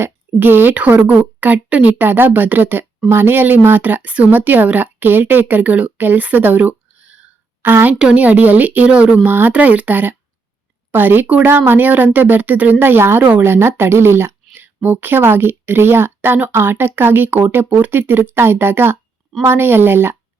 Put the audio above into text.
Gate ಹೊರಗೂ ಕಟ್ಟುನಿಟ್ಟಾದ ಭದ್ರತೆ. ಮನೆಯಲ್ಲಿ ಮಾತ್ರ ಸುಮತಿ ಅವರ ಕೇರ್ಟೇಕರ್ಗಳು, ಕೆಲಸದವರು, ಆಂಟೋನಿ ಅಡಿಯಲ್ಲಿ ಇರೋರು ಮಾತ್ರ ಇರ್ತಾರೆ. ಪರಿ ಕೂಡ ಮನೆಯವರಂತೆ ಬೆರ್ತಿದ್ರಿಂದ ಯಾರು ಅವಳನ್ನ ತಡಿಲಿಲ್ಲ. ಮುಖ್ಯವಾಗಿ ರಿಯಾ ತಾನು ಆಟಕ್ಕಾಗಿ ಕೋಟೆ ಪೂರ್ತಿ ತಿರುಗ್ತಾ ಇದ್ದಾಗ ಮನೆಯಲ್ಲೆಲ್ಲ.